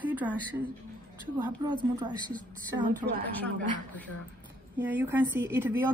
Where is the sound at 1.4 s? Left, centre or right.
Centre.